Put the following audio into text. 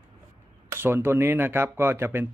ส่วนตัวนี้นะครับก็จะเป็น